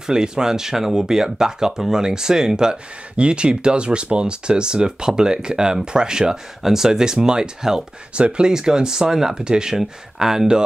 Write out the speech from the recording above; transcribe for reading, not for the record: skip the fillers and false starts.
Hopefully Thran's channel will be back up and running soon, but YouTube does respond to sort of public pressure, and so this might help. So please go and sign that petition, and